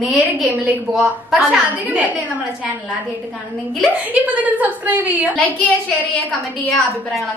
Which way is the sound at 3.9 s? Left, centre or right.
Centre.